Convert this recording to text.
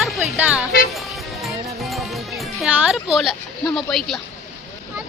யார் போயிட்டா? யாரும் போல, நம்ம போய்க்கலாம்.